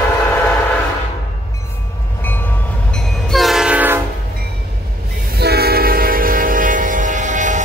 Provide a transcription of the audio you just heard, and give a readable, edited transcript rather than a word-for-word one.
(no speech)